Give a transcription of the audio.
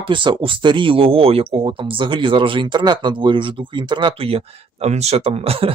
Апіса у старій лого, якого там взагалі зараз вже інтернет на дворі, вже дух інтернету є, а він ще там.